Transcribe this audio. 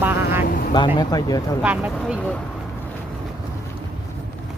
บาน บานไม่ค่อยเยอะเท่าไหร่ บานไม่ค่อยเยอะ